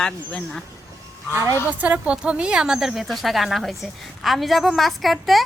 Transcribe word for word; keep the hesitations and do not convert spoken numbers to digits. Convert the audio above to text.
লাগবে না। আর এই বছরে প্রথমেই আমাদের বেতো শাক আনা হয়েছে। আমি যাব মাছ কাটতে।